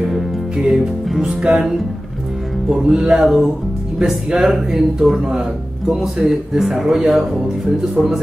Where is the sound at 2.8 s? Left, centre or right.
Centre.